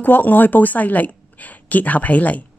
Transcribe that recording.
國外部勢力結合起嚟。